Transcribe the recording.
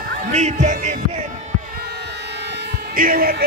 Meter event here at the